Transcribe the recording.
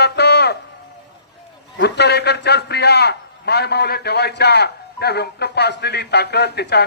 जातं. उत्तरेकडच्या स्त्रिया माय मावल्या ठेवायच्या, त्या व्यंकप्पा असलेली ताकद त्याच्या.